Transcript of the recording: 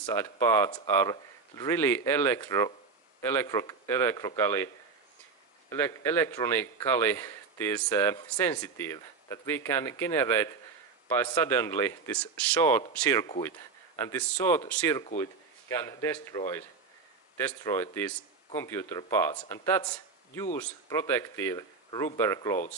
Inside parts are really electronically this sensitive, that we can generate by suddenly this short circuit, and this short circuit can destroy these computer parts, and that's use protective rubber gloves.